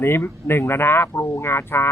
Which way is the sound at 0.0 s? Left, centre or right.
Left.